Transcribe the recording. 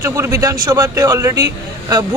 কৃষ্ণপুর বিধানসভাতে অলরেডি।